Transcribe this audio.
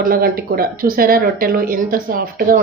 పొన్నగంటి కూర. చూసారా రొట్టెలు ఎంత సాఫ్ట్గా.